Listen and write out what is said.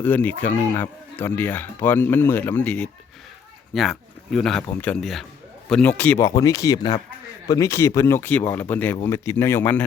อื่นอีกเครื่องหนึงนะครับจอห์นเดียร์เพราะมันมืดแล้วมันดีด ยากอยู่นะครับ ผมจอห์นเดียร์เพิ่นยกคีบออกเพิ่นมีคีบนะครับเพิ่นมีคีบเพิ่นยกคีบออกแล้วเพิ่นให้ผมไปติดแนวยกมัน